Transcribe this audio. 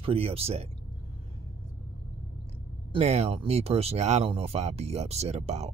Pretty upset. Now, me personally, I don't know if I'd be upset about